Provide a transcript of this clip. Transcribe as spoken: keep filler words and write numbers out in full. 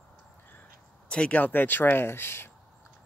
Take out that trash.